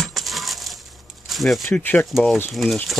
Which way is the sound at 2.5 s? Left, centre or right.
Centre.